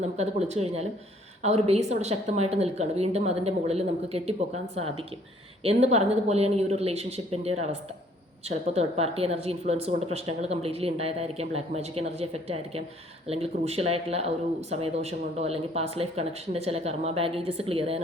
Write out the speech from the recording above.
നമുക്കത് പൊളിച്ചു കഴിഞ്ഞാലും ആ ഒരു ബേസ് അവിടെ ശക്തമായിട്ട് നിൽക്കുകയാണ്. വീണ്ടും അതിന്റെ മുകളിൽ നമുക്ക് കെട്ടിപ്പൊക്കാൻ സാധിക്കും എന്ന് പറഞ്ഞതുപോലെയാണ് ഈ ഒരു റിലേഷൻഷിപ്പിന്റെ ഒരു അവസ്ഥ. ചിലപ്പോൾ third party energy influence കൊണ്ട് പ്രശ്നങ്ങൾ completely ഉണ്ടായതായിരിക്കാം, black magic energy effect ആയിരിക്കാം, അല്ലെങ്കിൽ ക്രൂഷ്യലായിട്ടുള്ള ഒരു സമയദോഷം കൊണ്ടോ, അല്ലെങ്കിൽ പാസ്റ്റ് ലൈഫ് കണക്ഷന്റെ ചില കർമ്മ ബാഗേജസ് ക്ലിയർ ചെയ്യാൻ.